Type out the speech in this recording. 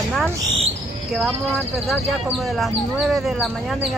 Que vamos a empezar ya como de las 9 de la mañana en